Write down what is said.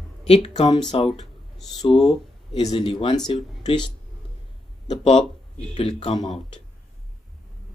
It comes out so easily. Once you twist the puff, it will come out.